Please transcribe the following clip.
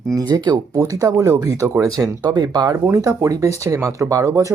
নিজেকেও পতিতা বলে অভিহিত করেছেন। তবে বারবনিতা পরিবেশ ছেড়ে মাত্র 12 বছর।